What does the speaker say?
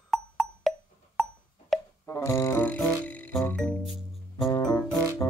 (no speech)